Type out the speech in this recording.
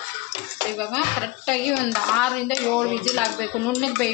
ಇವಾಗ ಕರೆಕ್ಟಾಗಿ ಒಂದು 6ರಿಂದ 7 ವಿಸಿಲ್ ಆಗಬೇಕು. ನುಣ್ಣಗೆ.